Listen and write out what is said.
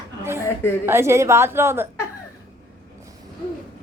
അത് ശരി, പാത്രം.